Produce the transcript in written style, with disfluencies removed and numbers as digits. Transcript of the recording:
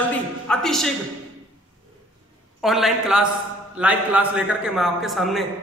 जल्दी अतिशीघ्र online class, live class लेकर के मैं आपके सामने।